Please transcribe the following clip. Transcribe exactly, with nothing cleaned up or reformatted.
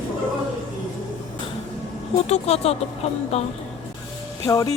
호두 과자도 판다. 별이.